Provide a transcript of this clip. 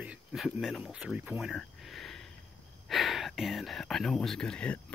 Minimal three-pointer. And I know it was a good hit,